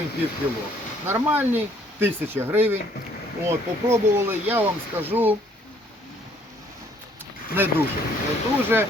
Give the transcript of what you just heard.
Пів кіло. Нормальні, 1000 гривень. От, попробували, я вам скажу, не дуже. Не дуже.